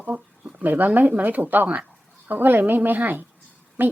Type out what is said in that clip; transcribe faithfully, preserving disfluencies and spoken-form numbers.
ก็เหมือนมันไม่มันไม่ถูกต้องอ่ะเขาก็เลยไม่ไม่ให้ ไม่